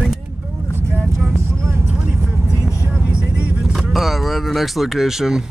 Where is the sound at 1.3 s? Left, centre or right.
Right.